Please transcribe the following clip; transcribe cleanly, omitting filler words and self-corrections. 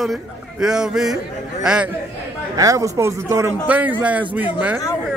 You know what I mean? I was supposed to throw them things last week, man.